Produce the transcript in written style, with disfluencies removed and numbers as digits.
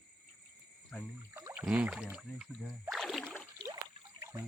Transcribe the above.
आणि बॅटरी सुद्धा.